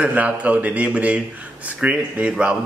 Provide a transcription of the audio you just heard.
Knock out the neighbor, they scrape, they rob.